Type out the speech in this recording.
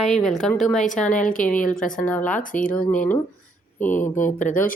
Hi, welcome to my channel KVL Prasanna vlogs. ఈరోజు నేను ఈ ప్రదోష.